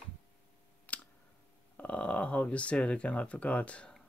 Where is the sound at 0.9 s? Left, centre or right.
Left.